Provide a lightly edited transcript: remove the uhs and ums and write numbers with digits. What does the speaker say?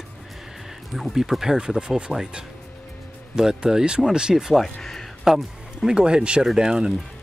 We will be prepared for the full flight. But you just wanted to see it fly. Let me go ahead and shut her down and